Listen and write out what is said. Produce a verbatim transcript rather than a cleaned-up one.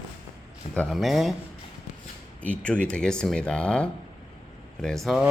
그 다음에 이쪽이 되겠습니다. 그래서.